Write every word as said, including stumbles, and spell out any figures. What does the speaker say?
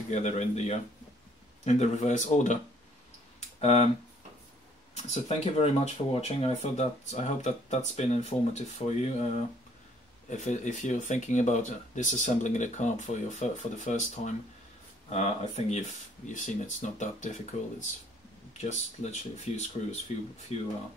Together in the uh, in the reverse order. Um, so thank you very much for watching. I thought that I hope that that's been informative for you. Uh, if it, if you're thinking about disassembling the carb for your for the first time, uh, I think you've you've seen it's not that difficult. It's just literally a few screws, few few uh,